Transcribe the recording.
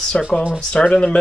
Circle, start in the middle.